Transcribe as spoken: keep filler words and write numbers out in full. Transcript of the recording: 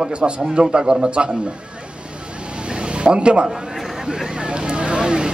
त्यसमा सम्झौता गर्न चाहन्न। अन्त्यमा।